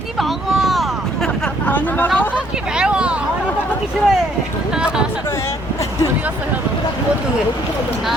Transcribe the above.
많이 먹어. 많이 먹어. 떡볶이 매워. 아니, 떡볶이 싫어해. 싫어해. 어디 갔어, 현우?